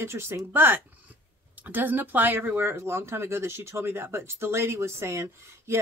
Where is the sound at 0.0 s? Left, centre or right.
Right.